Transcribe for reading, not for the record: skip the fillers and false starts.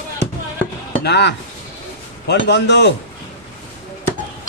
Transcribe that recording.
না, ফোন বন্ধ।